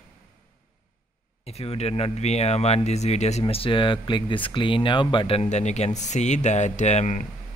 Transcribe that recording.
If you do not want these videos, you must click this clean now button. Then you can see that.